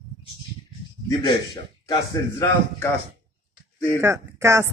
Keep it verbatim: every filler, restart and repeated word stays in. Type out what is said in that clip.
Di Brescia, Castelzra, Castel, Ca-